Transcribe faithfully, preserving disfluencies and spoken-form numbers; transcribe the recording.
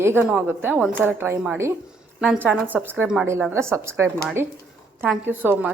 ಬೇಗನೂ ಆಗುತ್ತೆ. ಒಂದು ಸಲ ಟ್ರೈ ಮಾಡಿ. ನನ್ನ ಚಾನಲ್ ಸಬ್ಸ್ಕ್ರೈಬ್ ಮಾಡಿಲ್ಲ ಅಂದರೆ ಸಬ್ಸ್ಕ್ರೈಬ್ ಮಾಡಿ. Thank you so much.